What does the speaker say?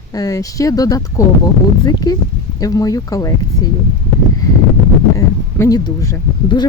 Ще додатково гудзики в мою колекцію. Мені дуже, дуже.